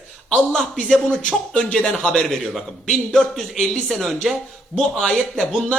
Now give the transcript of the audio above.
Allah bize bunu çok önceden haber veriyor bakın. 1450 sene önce bu ayetle bunlar.